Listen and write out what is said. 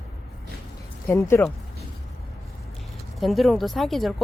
덴드롱도 사계절.